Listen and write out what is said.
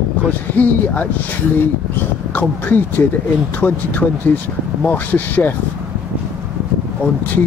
Because he actually competed in 2020's MasterChef on